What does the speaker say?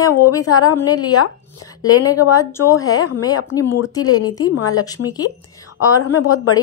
वो भी सारा हमने लिया। लेने के बाद जो है हमें अपनी मूर्ति लेनी थी माँ लक्ष्मी की, और हमें बहुत बड़ी।